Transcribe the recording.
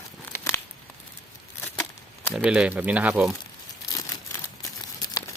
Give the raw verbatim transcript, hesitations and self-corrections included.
ยัดไปเลยแบบนี้นะครับผม